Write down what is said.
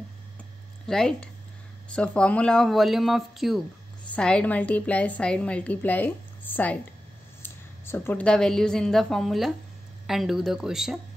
Right? So formula of volume of cube, side multiply side multiply side. So put the values in the formula and do the question.